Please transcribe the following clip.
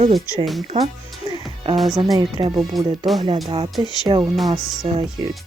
Величенька. За нею треба буде доглядати. Ще у нас